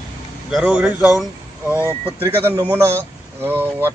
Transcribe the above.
घरोघरी जाऊन पत्रिकाचा नमुना वाट.